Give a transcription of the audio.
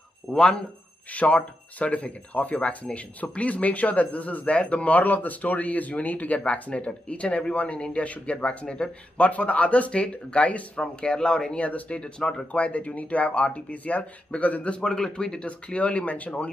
One shot certificate of your vaccination. So please make sure that this is there. The moral of the story is you need to get vaccinated. Each and everyone in India should get vaccinated. But for the other state, guys from Kerala or any other state, it's not required that you need to have RT-PCR, because in this particular tweet, it is clearly mentioned only.